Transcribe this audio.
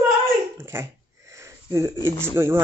Okay. You